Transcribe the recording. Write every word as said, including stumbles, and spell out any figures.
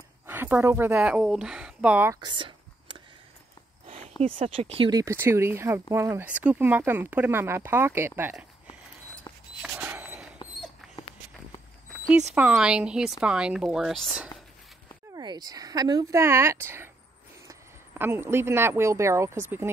I brought over that old box. He's such a cutie patootie. I want to scoop him up and put him in my pocket, but he's fine. He's fine, Boris. All right, I moved that. I'm leaving that wheelbarrow because we can